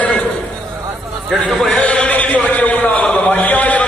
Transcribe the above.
8 7 மணிக்கு தொடங்கிய உண்ணாவிரதம் 5000.